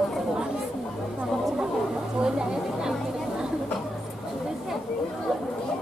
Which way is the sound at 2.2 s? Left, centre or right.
Centre.